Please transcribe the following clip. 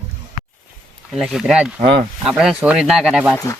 એટલે સિદ્ધરાજ, હા. આપણે સોરી જ ના કરાય પાછી.